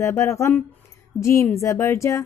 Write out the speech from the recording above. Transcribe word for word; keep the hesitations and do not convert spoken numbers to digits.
ज़बर गम, gym ज़बर जा।